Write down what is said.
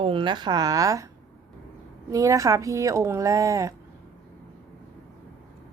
องค์นะคะ นี่นะคะพี่องค์แรก